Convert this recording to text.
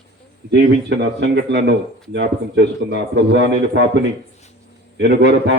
జీవించిన సంఘటనలను జ్ఞాపకం చేసుకున్న. ప్రభువా, నేను పాపిని, నేను ఘోర.